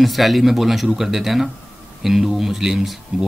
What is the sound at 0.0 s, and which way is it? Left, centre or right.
Speech, centre.